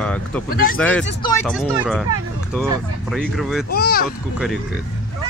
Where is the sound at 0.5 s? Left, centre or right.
Left.